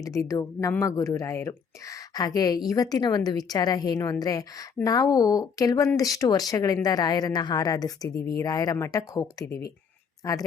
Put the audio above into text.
ಹಿಡಿದಿದ್ದು ನಮ್ಮ ಗುರುರಾಯರು. ಹಾಗೆ ಇವತ್ತಿನ ಒಂದು ವಿಚಾರ ಏನು ಅಂದರೆ, ನಾವು ಕೆಲವೊಂದಿಷ್ಟು ವರ್ಷಗಳಿಂದ ರಾಯರನ್ನು ಆರಾಧಿಸ್ತಿದ್ದೀವಿ, ರಾಯರ ಮಠಕ್ಕೆ ಹೋಗ್ತಿದ್ದೀವಿ. ಆದರೆ